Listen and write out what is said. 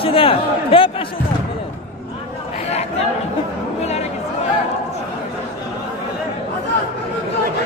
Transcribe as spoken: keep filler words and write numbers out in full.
Tepasida.